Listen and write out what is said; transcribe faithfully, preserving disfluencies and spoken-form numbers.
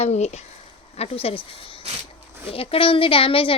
ఇవి ఆ టూ సారీస్ ఎక్కడ ఉంది డ్యామేజ్?